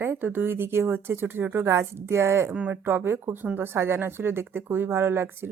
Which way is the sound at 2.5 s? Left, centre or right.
Centre.